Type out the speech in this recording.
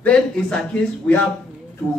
Then it's a case we have to.